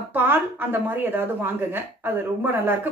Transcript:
பால் அந்த மாதிரி ஏதாவது வாங்குங்க, அது ரொம்ப நல்லா இருக்கு.